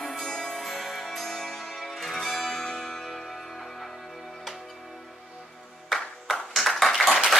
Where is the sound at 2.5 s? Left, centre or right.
Centre.